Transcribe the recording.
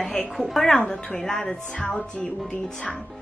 黑裤，会让我的腿拉得超级无敌长。